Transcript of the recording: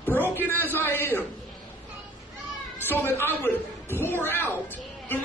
Broken as I am, so that I would pour out the